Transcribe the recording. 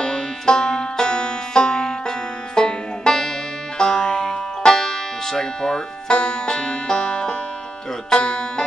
1, 3, 2, 3, 2, 4, 1, 3. The second part, 3, 2, 2,